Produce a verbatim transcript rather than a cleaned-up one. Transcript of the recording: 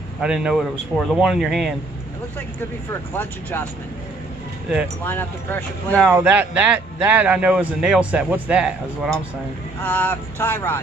I didn't know what it was for. The one in your hand. It looks like it could be for a clutch adjustment. Yeah. Line up the pressure plate. No, that that that I know is a nail set. What's that? Is what I'm saying. Uh, tie rod.